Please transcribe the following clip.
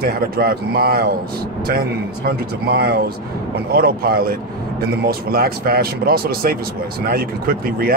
How to drive miles, tens, hundreds of miles on autopilot in the most relaxed fashion, but also the safest way. So now you can quickly react.